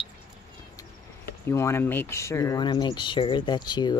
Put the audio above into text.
You want to make sure that you